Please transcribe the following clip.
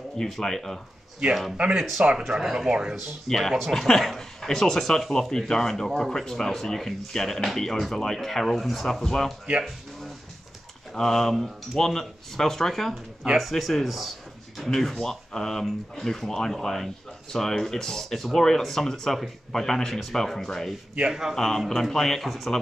Use later. Yeah, I mean, it's Cyber Dragon, but Warriors. Yeah. Like, what's not to like? It's also searchable off the Darandog equip spell, so you can get it and beat over like Herald and stuff as well. Yep. One Spell Striker. Yep. So this is new from what I'm playing. So it's a warrior that summons itself by banishing a spell from grave. Yeah. But I'm playing it because it's a level